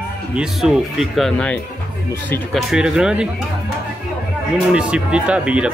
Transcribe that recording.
Isso fica no sítio Cachoeira Grande, no município de Itabira.